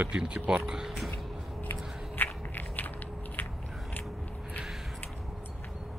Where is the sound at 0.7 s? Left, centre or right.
Centre.